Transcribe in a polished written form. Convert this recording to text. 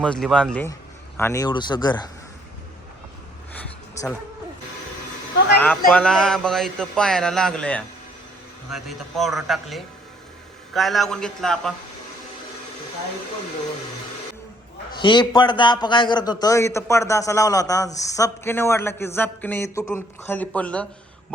मजली बांधली आणि एवढंसं घर. चला, आपला बघा इथं पायाला लागलंय. बघा इथं पावडर टाकले. काय लागून घेतलं आपा? ही पडदा आपा काय करत होतं, इथं पडदा असा लावला होता, सपकीने वाढला की झपकीने हे तुटून खाली पडलं.